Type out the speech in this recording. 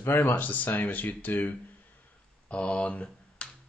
Very much the same as you'd do on